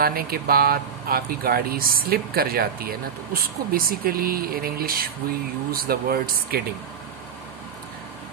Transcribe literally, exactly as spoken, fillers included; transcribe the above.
आने के बाद आपकी गाड़ी स्लिप कर जाती है ना, तो उसको basically in English we use the word skidding.